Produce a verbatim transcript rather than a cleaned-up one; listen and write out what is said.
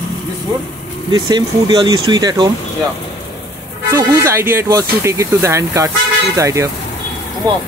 This food? This same food you all used to eat at home? Yeah. So whose idea it was to take it to the hand carts? Whose idea? Uma.